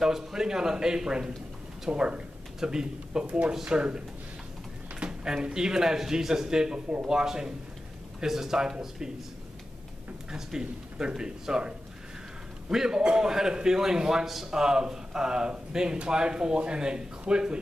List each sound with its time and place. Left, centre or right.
0.0 s a man's voice: centre
3.3 s a man's voice: right
5.0 s a man's voice: centre
10.3 s a man's voice: centre